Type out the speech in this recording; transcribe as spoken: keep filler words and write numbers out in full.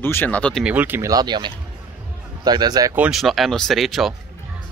Navdušen nad totimi velikimi ladjami. Tako da zdaj je končno eno srečal.